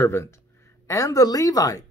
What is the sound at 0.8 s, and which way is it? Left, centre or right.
A woman's voice, left.